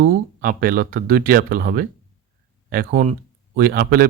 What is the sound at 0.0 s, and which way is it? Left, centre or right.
Speech, right.